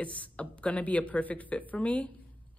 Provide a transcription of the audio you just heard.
It's gonna be a perfect fit for me.